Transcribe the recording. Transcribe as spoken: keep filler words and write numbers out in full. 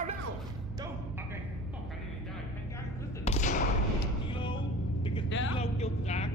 No! Don't! Okay, fuck, I nearly died. Hey guys, listen. Kilo, because Yeah? Kilo killed Jack.